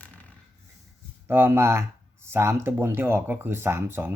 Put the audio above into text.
ต่อมา 3 ตัวบนที่ออกก็คือ 3 2